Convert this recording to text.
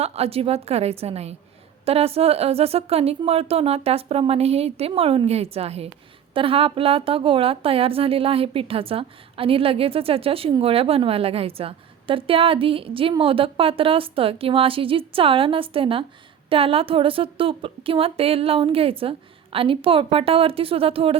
अजिबात करायचं नाही. तर असं जसं कणिक मळतो ना त्याचप्रमाणे हे इथे मळून घ्यायचं आहे. तर हा आपला आता गोळा तयार झालेला आहे पिठाचा आणि लगेचच याच्या शिंगोळ्या बनवायला घ्यायचा. तर त्याआधी जी मोदक पात्र असतं किंवा अशी जी चाळण असते ना त्याला थोडंसं तूप किंवा तेल लावून घ्यायचं आणि पोळपाटावरती सुद्धा थोडं.